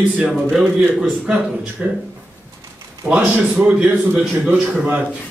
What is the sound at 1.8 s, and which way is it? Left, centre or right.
Speech, right.